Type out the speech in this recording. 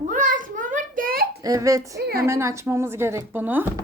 Bunu açmamız gerek. Evet, hemen açmamız gerek bunu.